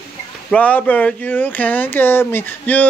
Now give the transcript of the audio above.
Robert, you can't get me. You.